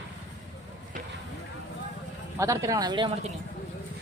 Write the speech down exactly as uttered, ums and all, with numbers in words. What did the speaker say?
ಮಾತಾಡ್ತೀರಣ್ಣ, video ಮಾಡ್ತೀನಿ.